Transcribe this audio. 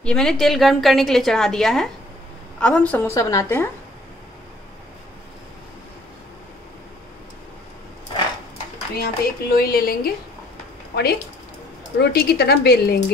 ये मैंने तेल गर्म करने के लिए चढ़ा दिया है। अब हम समोसा बनाते हैं। तो यहाँ पे एक लोई ले लेंगे और एक रोटी की तरह बेल लेंगे।